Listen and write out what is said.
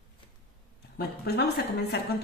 Bueno, pues vamos a comenzar con